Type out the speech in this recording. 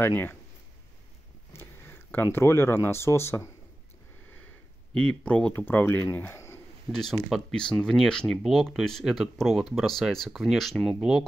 Контроллера, насоса и провод управления. Здесь он подписан внешний блок, то есть этот провод бросается к внешнему блоку.